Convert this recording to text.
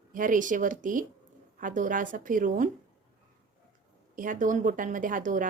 ह्या रेषेवरती हा दोरा असा फिरवून ह्या दोन बोटांमध्ये हा दोरा.